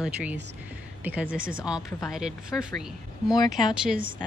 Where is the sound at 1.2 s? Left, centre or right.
Right.